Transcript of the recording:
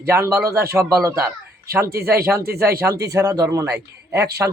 জান ভালো তার, সব ভালো তার। শান্তি চাই, শান্তি চাই, শান্তি ছাড়া ধর্ম নাই। এক শান্তি।